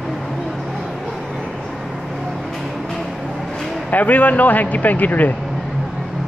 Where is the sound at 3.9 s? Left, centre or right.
Left.